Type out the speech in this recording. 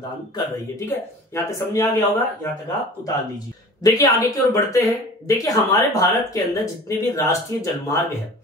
प्रदान कर रही है। ठीक है, यहां तक समझ आ गया होगा, यहां तक आप उतार लीजिए। देखिए आगे की ओर बढ़ते हैं। देखिए हमारे भारत के अंदर जितने भी राष्ट्रीय जलमार्ग है,